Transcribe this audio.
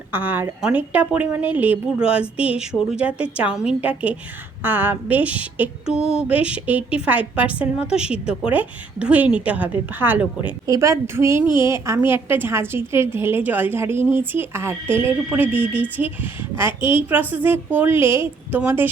আর অনেকটা পরিমাণে লেবুর রস দিয়ে সরু জাতের চাউমিনটাকে বেশ 85% মতো সিদ্ধ করে ধুয়ে নিতে হবে ভালো করে। এবার ধুয়ে নিয়ে আমি একটা ঝাঁঝরিতে ঢেলে জল ঝারিয়ে নিয়েছি আর তেলের উপরে দিয়ে দিয়েছি। এই প্রসেসে করলে তোমাদের